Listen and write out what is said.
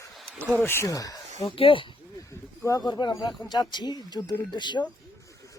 ওকে, দোয়া করবেন। আমরা এখন যাচ্ছি যুদ্ধের উদ্দেশ্য।